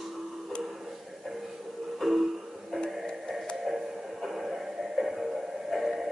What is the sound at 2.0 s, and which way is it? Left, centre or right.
Music, centre.